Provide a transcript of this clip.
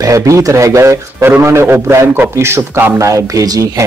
भयभीत रह गए और उन्होंने ओब्रायन को अपनी शुभकामनाएं भेजी हैं।